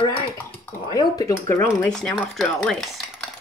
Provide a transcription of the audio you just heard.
Right, well, I hope it don't go wrong this now after all this.